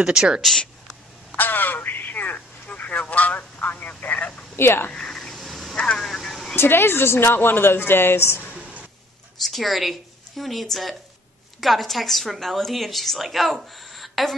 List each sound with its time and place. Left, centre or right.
0.0 s speech: centre
1.3 s a sound: left
2.7 s speech: left
4.0 s telephone: left
4.6 s a woman's voice: left
4.9 s snake: centre
5.9 s vehicle: centre
6.5 s a woman's voice: left
8.5 s a sound: centre
9.4 s a woman's voice: centre